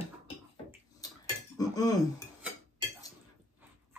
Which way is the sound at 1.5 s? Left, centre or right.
Centre.